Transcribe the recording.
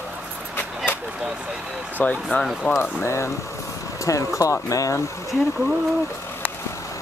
It's like 9 o'clock, man. 10 o'clock, man. 10 o'clock.